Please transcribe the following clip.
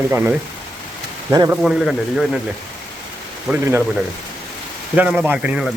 കാണുന്നത്. ഞാൻ എവിടെ പോകണമെങ്കിലും കണ്ടേ ലിയോ വരുന്നില്ലേ, ഇവിടെ ഇതിന് പിന്നാലെ പോയിട്ടാണ്. ഇതാണ് നമ്മുടെ ബാൽക്കണി എന്നുള്ള.